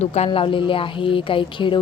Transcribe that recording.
दुकान लावलेले आहे, काही.